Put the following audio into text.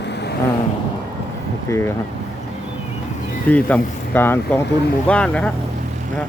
โอเคฮะ ที่ทำการกองทุนหมู่บ้านนะฮะ